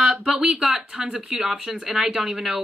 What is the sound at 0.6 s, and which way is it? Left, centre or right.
Speech, centre.